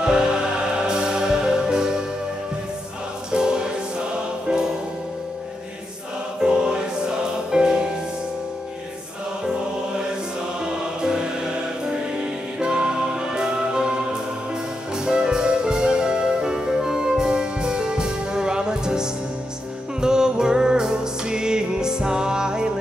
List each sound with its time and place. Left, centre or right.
0.0 s music: centre
3.3 s music: centre
6.4 s music: centre
11.0 s music: centre
12.5 s music: right
15.0 s music: centre